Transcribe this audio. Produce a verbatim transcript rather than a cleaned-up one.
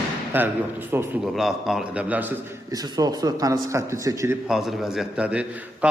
Fərqi yoxdur. Stol stul qoyub rahat nahar edə bilərsiniz. İsti soyuq su kanalizasiya xətti çəkilib, hazır vəziyyətdədir.